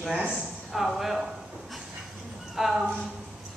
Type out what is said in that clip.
Dress. Oh, well.